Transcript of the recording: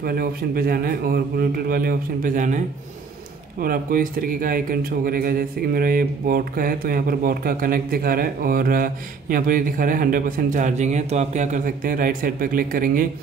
वाले ऑप्शन पे जाना है और ब्लूटूथ वाले ऑप्शन पे जाना है और आपको इस तरीके का आइकन शो करेगा। जैसे कि मेरा ये बोट का है तो यहाँ पर बोट का कनेक्ट दिखा रहा है और यहाँ पर ये दिखा रहा है 100% चार्जिंग है। तो आप क्या कर सकते हैं, राइट साइड पे क्लिक करेंगे।